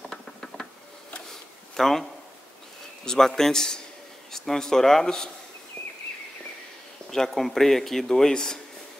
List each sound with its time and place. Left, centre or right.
1.8 s speech: centre
3.1 s speech: centre
5.8 s a sound: left
7.1 s speech: centre